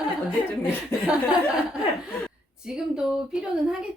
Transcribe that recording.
언제쯤 얘기? 지금도 필요는 하겠.